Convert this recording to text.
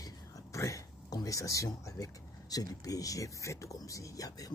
Après conversation avec ceux du pays, j'ai fait comme s'il y avait.